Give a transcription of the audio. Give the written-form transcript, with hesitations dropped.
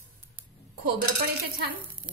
खोबरं पण इथे छान.